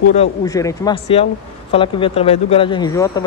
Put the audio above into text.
Procura o gerente Marcelo, falar que veio através do Garagem RJ, vai